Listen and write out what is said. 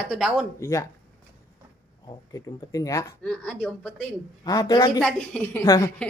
Satu daun. Iya. Oke, diumpetin ya. Diumpetin. Ini Ada lagi. Tadi.